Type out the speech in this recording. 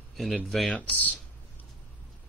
In advance.